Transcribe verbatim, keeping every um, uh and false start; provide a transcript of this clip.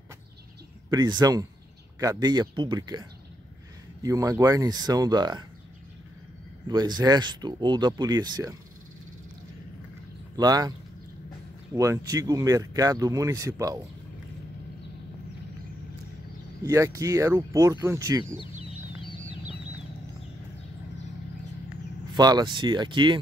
Prisão, cadeia pública e uma guarnição da, do exército ou da polícia. Lá, o antigo mercado municipal. E aqui era o porto antigo. Fala-se aqui.